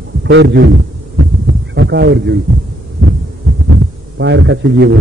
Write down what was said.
অর্জুন, সখা অর্জুন পায়ের কাছে গিয়ে।